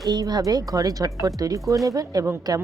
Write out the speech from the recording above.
এইভাবে ঘরে ঝটপট তৈরি করে নেবেন এবং কেমন।